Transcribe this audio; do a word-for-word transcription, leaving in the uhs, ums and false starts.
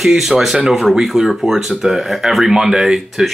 Key, so I send over weekly reports at the every Monday to